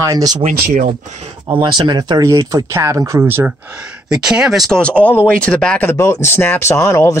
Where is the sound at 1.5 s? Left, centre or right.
Right.